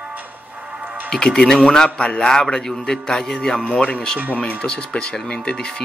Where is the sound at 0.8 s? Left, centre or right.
Right.